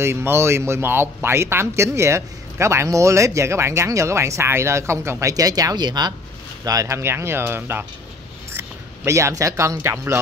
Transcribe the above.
10, 11, 7, 8, 9 gì á. Các bạn mua clip về các bạn gắn vô các bạn xài thôi, không cần phải chế cháo gì hết. Rồi Thanh gắn vô đâu. Bây giờ em sẽ cân trọng lượng.